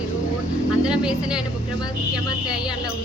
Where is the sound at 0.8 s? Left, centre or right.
Centre.